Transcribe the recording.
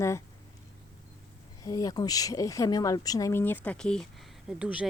Jakąś chemią, albo przynajmniej nie w takiej dużej.